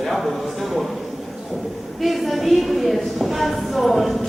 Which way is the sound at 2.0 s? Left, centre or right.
Centre.